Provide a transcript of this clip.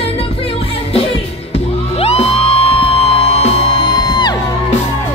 The real MP.